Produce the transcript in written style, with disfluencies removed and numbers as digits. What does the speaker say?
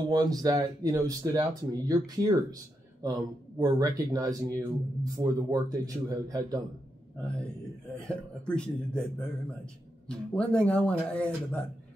Ones that, you know, stood out to me. Your peers were recognizing you for the work that you had done. I appreciated that very much. One thing I want to add about